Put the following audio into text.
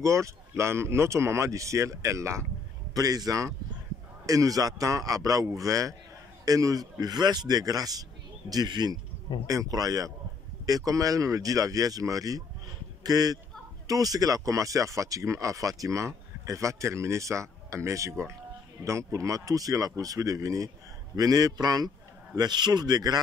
Notre maman du ciel est là, présent, et nous attend à bras ouverts et nous verse des grâces divines incroyables. Et comme elle me dit, la Vierge Marie, que tout ce qu'elle a commencé à Fatima, elle va terminer ça à Medjugorje. Donc pour moi, tout ce qu'elle a possibilité de venir, venez prendre les sources de grâce.